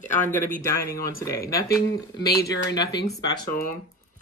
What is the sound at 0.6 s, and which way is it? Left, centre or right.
Speech, centre.